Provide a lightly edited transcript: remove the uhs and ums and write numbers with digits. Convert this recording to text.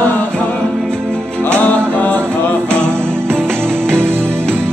আহা।